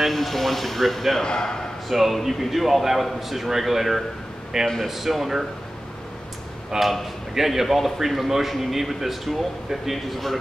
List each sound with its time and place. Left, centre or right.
0.1 s speech: centre
1.2 s speech: left
1.9 s speech: centre
6.7 s a man's voice: centre